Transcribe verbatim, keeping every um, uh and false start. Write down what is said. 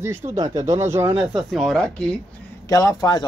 Estudantes. A dona Joana é essa senhora aqui, que ela faz, ó.